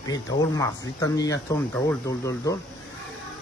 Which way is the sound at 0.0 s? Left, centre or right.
Centre.